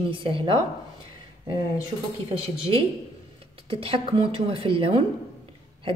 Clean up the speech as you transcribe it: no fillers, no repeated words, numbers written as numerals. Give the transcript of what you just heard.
سهلة. شوفوا كيفاش تجي، تتحكموا نتوما في اللون.